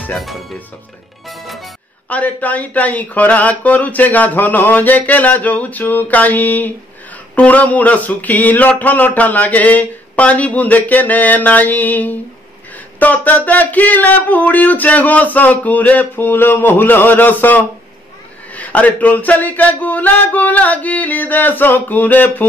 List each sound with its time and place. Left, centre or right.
0.1 s speech: centre
1.2 s music: centre
2.0 s speech: left